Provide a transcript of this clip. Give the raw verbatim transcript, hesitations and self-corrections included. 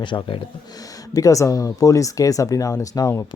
Shock ஆகிடுது. Because police case அப்படின்னு ஆனிச்சுன்னா அவங்க.